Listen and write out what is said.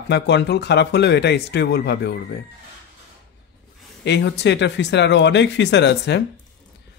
আপনার কন্ট্রোল খারাপ হলেও এটা স্টেবলভাবে উড়বে। এই হচ্ছে এটার ফিচার। আরও অনেক ফিচার আছে।